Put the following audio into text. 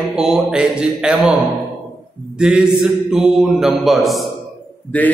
M O N G, among these two numbers.